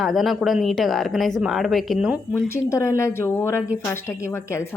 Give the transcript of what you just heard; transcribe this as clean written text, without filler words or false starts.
ಅದನ್ನು ಕೂಡ ನೀಟಾಗಿ ಆರ್ಗನೈಸ್ ಮಾಡಬೇಕಿನ್ನು. ಮುಂಚಿನ ಥರ ಎಲ್ಲ ಜೋರಾಗಿ ಫಾಸ್ಟಾಗಿ ಇವಾಗ ಕೆಲಸ.